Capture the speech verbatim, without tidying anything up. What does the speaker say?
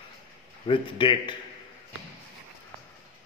With date.